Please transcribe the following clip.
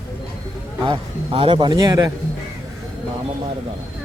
ആരാ പണിഞ്ഞ? ആരാ? മാമന്മാരെന്നാണ്.